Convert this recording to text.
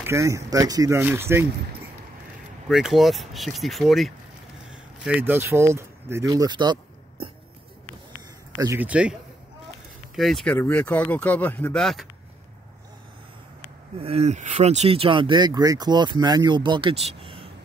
Okay, back seat on this thing. Gray cloth, 60/40. Okay, it does fold. They do lift up, as you can see. Okay, it's got a rear cargo cover in the back. And front seats aren't big, gray cloth, manual buckets.